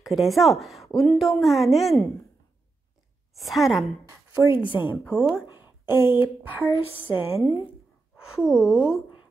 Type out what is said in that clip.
그래서 운동하는 사람. For example, a person who